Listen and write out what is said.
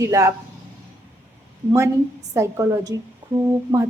मनी psychology खूप महत्त्वाची.